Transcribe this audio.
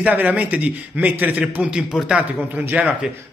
Veramente di mettere tre punti importanti contro un Genoa che